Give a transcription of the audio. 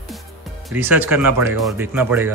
Research करना पड़ेगा और देखना पड़ेगा।